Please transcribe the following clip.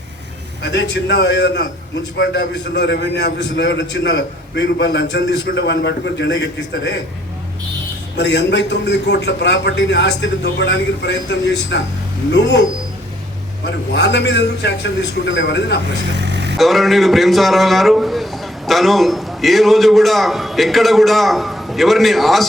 అదే చిన్న ఏదన్నా మున్సిపాలిటీ ఆఫీసులో, రెవెన్యూ ఆఫీసులో ఏదైనా చిన్న 1000 రూపాయలు లంచం తీసుకుంటే వాడిని పట్టుకొని జెండాకి ఎక్కిస్తారే. మరి 89 కోట్ల ప్రాపర్టీని, ఆస్తిని దొబ్బడానికి ప్రయత్నం చేసిన నువ్వు మరి వాళ్ళ మీద ఎందుకు యాక్షన్ తీసుకుంటలేవు అనేది నా ప్రశ్న. గౌరవనీయులు ప్రేమ్ సాగర్ గారు తను ఏ రోజు కూడా ఎక్కడ కూడా ఎవరిని ఆశ.